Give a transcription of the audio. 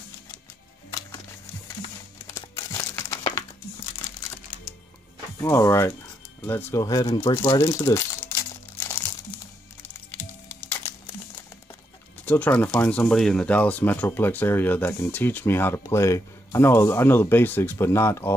Alright, let's go ahead and break right into this. Still trying to find somebody in the Dallas Metroplex area that can teach me how to play. I know the basics, but not